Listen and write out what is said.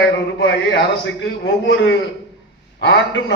ரூபாயை அரசுக்கு ஒவ்வொரு ஆண்டும்.